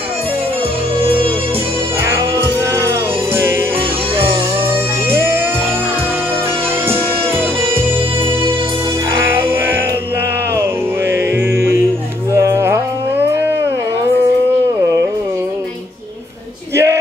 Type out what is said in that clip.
I will always love you. I will always love you.